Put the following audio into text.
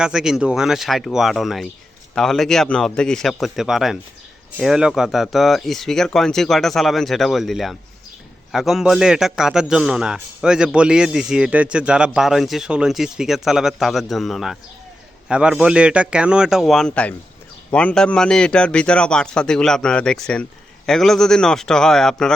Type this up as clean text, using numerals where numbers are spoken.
আছে, কিন্তু ওখানে 60 ওয়াটও নাই। তাহলে কি আপনি অর্ধেক হিসাব করতে পারেন? এ হলো কথা। তো স্পিকার কয় ইঞ্চি কয়টা চালাবেন সেটা বল দিলাম। এখন বলে এটা কাতার জন্য না, ওই যে বলিয়ে দিছি, এটা হচ্ছে যারা 12 ইঞ্চি 16 ইঞ্চি স্পিকার চালাবে তাদের জন্য না। এবার বলি এটা কেন, এটা one time. One time মানে এটার ভিতরে পার্টসপাতিগুলো আপনারা দেখছেন, এগুলো যদি নষ্ট হয় আপনারা।